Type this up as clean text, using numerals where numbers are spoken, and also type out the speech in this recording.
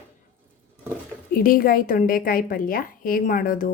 ಇಡೀಗಾಯಿ ತೊಂಡೆಕಾಯಿ ಪಲ್ಯ ಹೇಗೆ ಮಾಡೋದು?